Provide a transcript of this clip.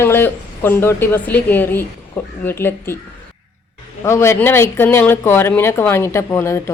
ഞങ്ങൾ കൊണ്ടോട്ടി ബസ്സിൽ കയറി വീട്ടിലെത്തി. അപ്പോൾ വരുന്ന വഴിക്കുന്ന് ഞങ്ങൾ കോരമീനൊക്കെ വാങ്ങിയിട്ടാണ് പോകുന്നത് കേട്ടോ.